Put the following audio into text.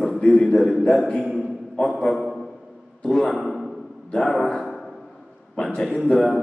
Terdiri dari daging, otot, tulang, darah, panca indera,